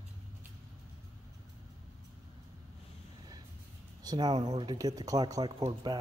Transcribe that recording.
So now in order to get the CLACKCLACK board back,